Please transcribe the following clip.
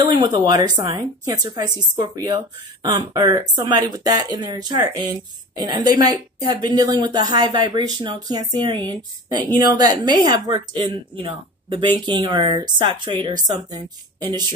Dealing with a water sign, Cancer, Pisces, Scorpio, or somebody with that in their chart, and they might have been dealing with a high vibrational Cancerian that, you know, that may have worked in, you know, the banking or stock trade or something industry.